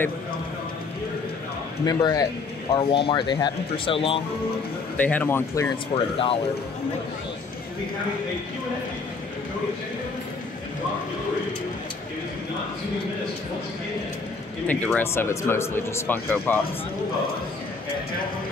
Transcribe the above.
Remember at our Walmart they had them for so long? They had them on clearance for $1. I think the rest of it's mostly just Funko Pops.